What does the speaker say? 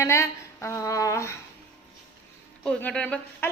ഞാൻ ഇങ്ങോട്ട് വരുമ്പോൾ.